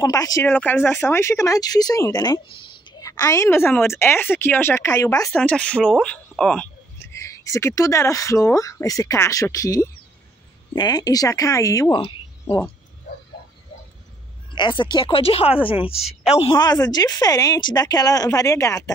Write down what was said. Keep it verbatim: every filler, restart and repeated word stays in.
Compartilha a localização, aí fica mais difícil ainda, né? Aí, meus amores, essa aqui, ó, já caiu bastante a flor, ó. Isso aqui tudo era flor, esse cacho aqui, né? E já caiu, ó, ó. Essa aqui é cor de rosa, gente. É um rosa diferente daquela variegata.